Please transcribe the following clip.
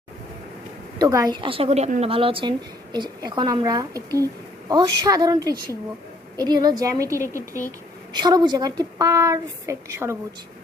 তো গাইস, আশা করি আপনারা ভালো আছেন। এখন আমরা একটি অসাধারণ ট্রিক শিখব। এটি হলো জ্যামিতির একটি ট্রিক, ষড়ভুজ আকার, একটি পারফেক্ট ষড়ভুজ।